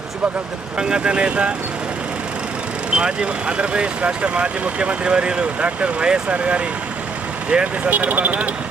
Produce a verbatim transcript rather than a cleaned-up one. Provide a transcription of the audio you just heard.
శుభాకాంక్షలు. దివంగత నేత, మాజీ ఆంధ్రప్రదేశ్ రాష్ట్ర మాజీ ముఖ్యమంత్రి వర్యులు డాక్టర్ వైఎస్ఆర్ గారి జయంతి సందర్భంగా.